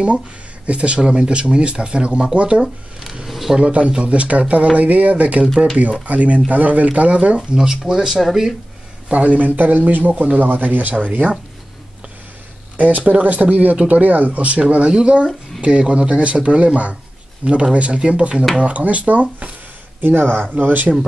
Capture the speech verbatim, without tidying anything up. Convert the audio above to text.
Este solamente suministra cero coma cuatro, por lo tanto, descartada la idea de que el propio alimentador del taladro nos puede servir para alimentar el mismo cuando la batería se avería. Espero que este vídeo tutorial os sirva de ayuda, que cuando tengáis el problema no perdáis el tiempo haciendo pruebas con esto. Y nada, lo de siempre.